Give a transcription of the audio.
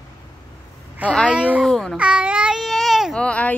How are you? Ngono. How are you? How are